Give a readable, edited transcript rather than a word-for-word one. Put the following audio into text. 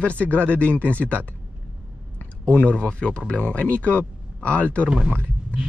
Diverse grade de intensitate. Uneori va fi o problemă mai mică, alteori mai mare.